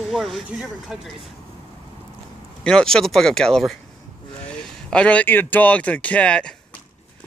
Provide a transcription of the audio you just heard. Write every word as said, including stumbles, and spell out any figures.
War, we're two different countries. You know what? Shut the fuck up, cat lover. Right. I'd rather eat a dog than a cat.